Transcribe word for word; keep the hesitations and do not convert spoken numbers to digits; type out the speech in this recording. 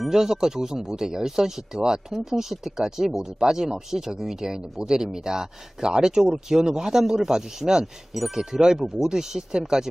운전석과 조수석 모두 열선 시트와 통풍 시트까지 모두 빠짐없이 적용이 되어 있는 모델입니다. 그 아래쪽으로 기어노브 하단부를 봐주시면 이렇게 드라이브 모드 시스템까지.